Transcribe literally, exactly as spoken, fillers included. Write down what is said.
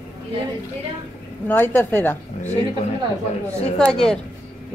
¿Y la tercera? No hay tercera. Se hizo ayer.